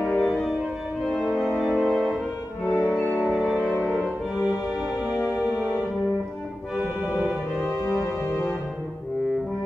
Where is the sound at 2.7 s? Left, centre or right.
Left.